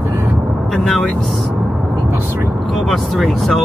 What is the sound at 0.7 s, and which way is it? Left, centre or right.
Speech, centre.